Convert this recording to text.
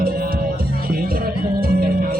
ได้ถือกระทงนะครับ